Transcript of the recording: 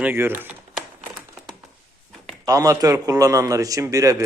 Görür. Amatör kullananlar için birebir.